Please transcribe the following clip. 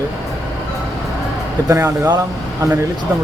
இத்தனை ஆண்டு காலம் அண்ணன் எழுச்சி தமிழ்.